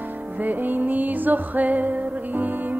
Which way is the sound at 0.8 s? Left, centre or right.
Right.